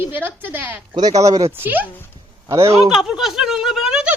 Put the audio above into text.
কি বেরোচ্ছে দেখ। কোথায় কাদা বেরোচ্ছে? আরে ও কাপড় কষ্ট নোংরা বেরোনো তো।